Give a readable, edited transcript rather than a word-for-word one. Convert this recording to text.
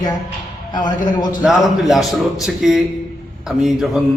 হ্যাঁ, অনেকে তাকে বলছে। না, আলহামদুলিল্লাহ। আসলে হচ্ছে কি, আমি যখন